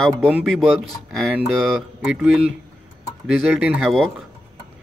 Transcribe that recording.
Have bumpy bulbs and it will result in havoc.